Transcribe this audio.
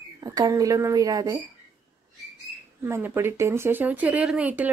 കണ്ണിലൊന്നും വീഴാതെ. മഞ്ഞപ്പൊടി ഇട്ടതിന് ശേഷം ചെറിയൊരു നീറ്റൽ.